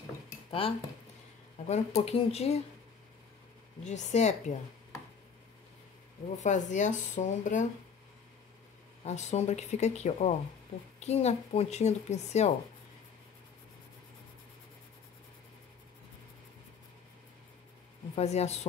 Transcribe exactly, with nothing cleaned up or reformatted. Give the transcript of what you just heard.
Tá? Agora um pouquinho de, de sépia. Eu vou fazer a sombra, a sombra que fica aqui, ó, um pouquinho na pontinha do pincel. Vou fazer a sombra.